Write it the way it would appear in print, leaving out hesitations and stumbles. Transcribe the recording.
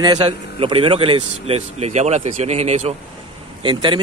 Lo primero que les llamo la atención es en eso. En términos